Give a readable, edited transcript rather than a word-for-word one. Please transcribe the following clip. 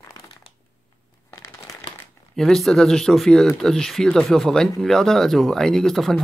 Ihr wisst ja, dass ich viel dafür verwenden werde, also einiges davon.